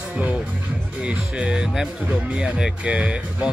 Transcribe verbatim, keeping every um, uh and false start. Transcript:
És nem tudom milyenek vannak.